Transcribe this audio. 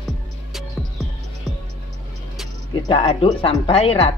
Kita aduk sampai rata.